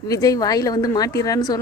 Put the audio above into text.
விஜய் வாயில வந்து மாட்டிடுறான்னு சொல்ல.